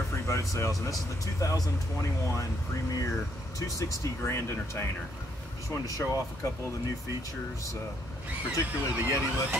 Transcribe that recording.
Carefree Boat Sales, and this is the 2021 Premier 260 Grand Entertainer. Just wanted to show off a couple of the new features, particularly the Yeti lift.